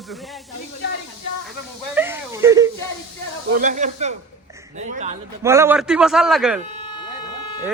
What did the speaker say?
मला वरती बसायला लागल.